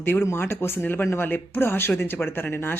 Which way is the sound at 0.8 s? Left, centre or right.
Left.